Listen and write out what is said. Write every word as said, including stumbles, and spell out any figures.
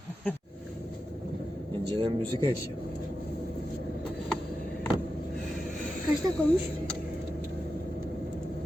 İnceden müzik aç. Kaç dakika olmuş?